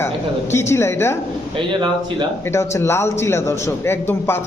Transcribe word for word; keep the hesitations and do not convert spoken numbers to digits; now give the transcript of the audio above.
কি চিলা এটা? এই যে লাল চিলা। এটা হচ্ছে লাল চিলা দর্শক, একদম।